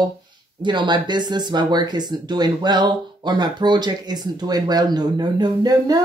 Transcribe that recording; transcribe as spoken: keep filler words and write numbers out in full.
You know, my business, my work isn't doing well, or my project isn't doing well. No, no, no, no, no.